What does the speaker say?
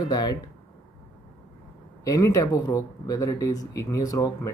That any type of rock, whether it is igneous rock,